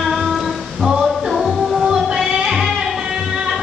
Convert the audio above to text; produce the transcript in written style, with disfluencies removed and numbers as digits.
អូនសួរពេលណា។